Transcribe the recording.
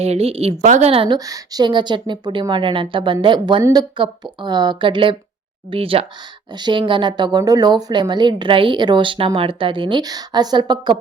ಹೇಳಿ ಇವಾಗ ನಾನು ಶೇಂಗಾ ಚಟ್ನಿ ಪುಡಿ ಮಾಡೋಣ ಅಂತ ಬಂದೆ. 1 ಕಪ್ ಕಡಲೆ ಬೀಜ ಶೇಂಗಾನ ತಗೊಂಡು ಲೋ ಫ್ಲೇಮಲ್ಲಿ ಡ್ರೈ ರೋಸ್ಟ್ನ ಮಾಡ್ತಾಯಿದ್ದೀನಿ. ಅದು ಸ್ವಲ್ಪ.